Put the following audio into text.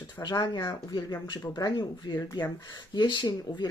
Przetwarzania, uwielbiam grzybobranie, uwielbiam jesień, uwielbiam.